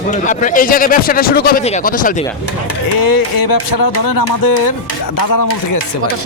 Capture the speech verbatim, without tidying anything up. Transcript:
আপনার এই জায়গায় ব্যবসাটা শুরু কবে থেকে, কত সাল থেকে? এই এই ব্যবসাটা ধরেন আমাদের দাদার আমল থেকে এসছে ভাই।